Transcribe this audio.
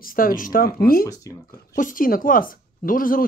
Ставить штамп? Ні, у нас Ні? постійна карточка. Постійно, клас. Дуже зручно.